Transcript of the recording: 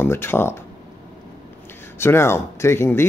On the top. So now, taking these